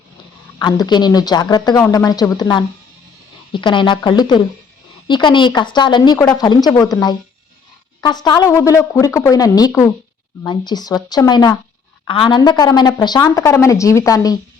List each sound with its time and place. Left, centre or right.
0.6 s a woman's voice: centre